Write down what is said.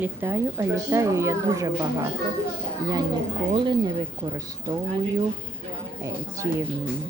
Літаю, а літаю я дуже багато. Я ніколи не використовую ті.